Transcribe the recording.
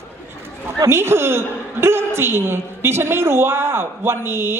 นี่คือเรื่องจริง ดิฉันไม่รู้ว่าวันนี้